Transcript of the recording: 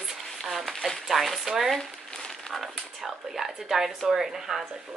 A dinosaur. I don't know if you can tell, but yeah, it's a dinosaur and it has like the